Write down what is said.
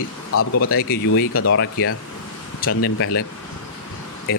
आपको पता है कि यूएई का दौरा किया चंद दिन पहले।